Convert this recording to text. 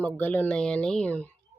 మొగ్గలు ఉన్నాయని.